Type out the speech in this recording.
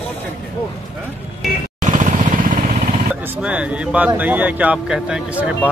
इसमें ये बात नहीं है कि आप कहते हैं कि सिर्फ।